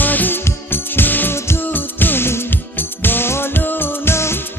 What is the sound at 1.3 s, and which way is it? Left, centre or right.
Music, left.